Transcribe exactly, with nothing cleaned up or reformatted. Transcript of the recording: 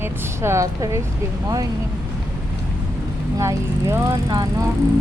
It's uh, Thursday morning. Ngayon, ano,